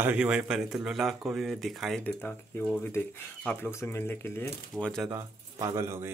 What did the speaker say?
अभी वहीं पर है, तो लोला को भी मैं दिखाई देता हूँ क्योंकि वो भी देख आप लोग से मिलने के लिए बहुत ज़्यादा पागल हो गई।